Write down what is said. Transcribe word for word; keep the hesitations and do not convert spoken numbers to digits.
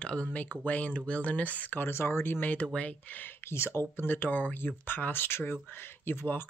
I will make a way in the wilderness. God has already made the way. He's opened the door. You've passed through. You've walked.